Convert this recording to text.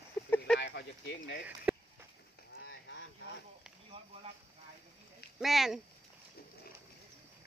คือลายเขาจะเก่งเลย แม่น